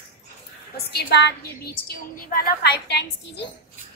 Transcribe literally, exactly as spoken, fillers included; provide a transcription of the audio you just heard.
उसके बाद ये बीच की उंगली वाला फाइव टाइम्स कीजिए।